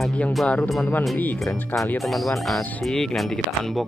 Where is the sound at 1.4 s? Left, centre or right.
Centre.